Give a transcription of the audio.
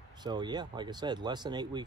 So yeah, like I said, less than 8 weeks.